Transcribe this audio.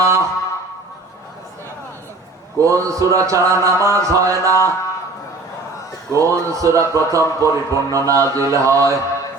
কোন সূরা ছাড়া নামাজ হয় না? কোন সূরা প্রথম পরিপূর্ণ নাজিল হয়?